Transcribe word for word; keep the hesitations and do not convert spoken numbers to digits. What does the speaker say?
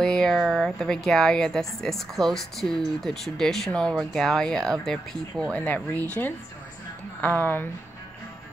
Wear the regalia that's as close to the traditional regalia of their people in that region. Um,